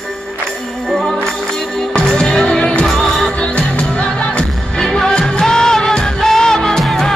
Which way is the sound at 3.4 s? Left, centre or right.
Left.